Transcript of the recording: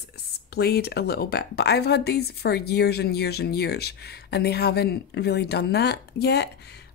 Splayed a little bit, but I've had these for years and years and years and they haven't really done that yet.